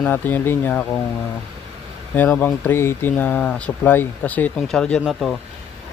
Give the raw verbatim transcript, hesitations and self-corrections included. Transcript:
Natin yung linya kung uh, meron bang three eighty na supply, kasi itong charger na to.